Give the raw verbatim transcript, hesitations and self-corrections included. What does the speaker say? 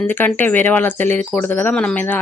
ఎందుకంటే వేరే వాళ్ళకి తెలియకూడదు కదా మన మీద.